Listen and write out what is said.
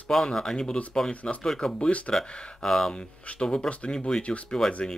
Спавна, они будут спавниться настолько быстро, что вы просто не будете успевать за ними.